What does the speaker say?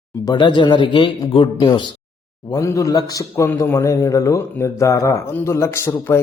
ಬಡ ಜನರಿಗೆ good news. 1 ಲಕ್ಷಕ್ಕೊಂದು ಮನೆ ನೀಡಲು ನಿರ್ಧಾರ. 1 ಲಕ್ಷ ರೂಪಾಯಿ.